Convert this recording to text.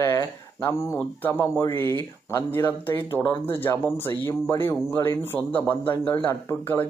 நம் உத்தம மொழி மந்திரத்தை தொடர்ந்து ஜபம் செய்யும்படி உங்களின் சொந்த பந்தங்கள் நட்புகளுக்கு.